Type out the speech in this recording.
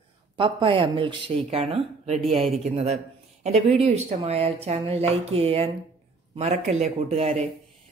പപ്പായ milk ഷേക്കാണ് റെഡിയായിരിക്കുന്നത്. എന്റെ video ഇഷ്ടമായാൽ channel like ചെയ്യാൻ മറക്കല്ലേ കൂട്ടുകാരെ.